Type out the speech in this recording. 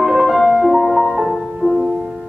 (no speech)